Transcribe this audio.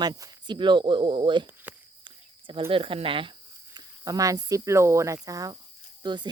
มาณ 10 โล โอ้ย โอ้ย โอ้ย จะมาเลิศขนาด ประมาณ 10 โลนะเจ้า ดูสิ